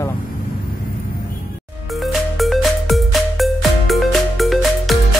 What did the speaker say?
Dalam.